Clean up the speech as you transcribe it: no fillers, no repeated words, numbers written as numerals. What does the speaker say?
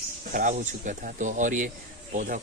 ख़राब हो चुका था। तो और ये पौधा।